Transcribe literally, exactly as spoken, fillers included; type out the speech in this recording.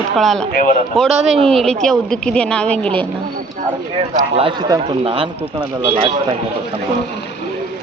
ಕುತ್ಕೊಳ್ಳಲ್ಲ. ಓಡೋದ್ರೆ ನೀನು ಇಳಿತೀಯ, ಉದ್ದಕ್ಕಿದ್ಯಾ, ನಾವ್ ಹೆಂಗೆ ಇಳಿಯೋಣ? ಲಾಸ್ಟ್ ತನಕ ನಾನು ಕೂತ್ಕೊಳೋದಲ್ಲ, ಲಾಸ್ಟ್ ತನಕ ಬರ್ತಾನೆ.